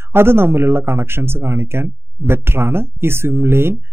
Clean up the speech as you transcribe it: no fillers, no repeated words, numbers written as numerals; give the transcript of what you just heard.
അത് തമ്മിലുള്ള കണക്ഷൻസ് കാണിക്കാൻ ബെറ്ററാണ് ഈ സ്വിം ലെയിൻ.